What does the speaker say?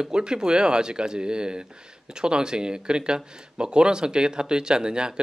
꿀피부예요, 아직까지 초등학생이. 그러니까 뭐 그런 성격의 탓도 있지 않느냐.